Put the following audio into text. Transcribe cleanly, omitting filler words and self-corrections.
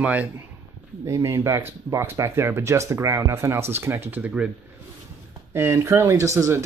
My main box back there, but just the ground, nothing else is connected to the grid. And currently, just as a